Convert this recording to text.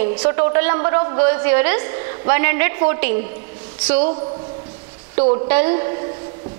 So total number of girls here is 114. So total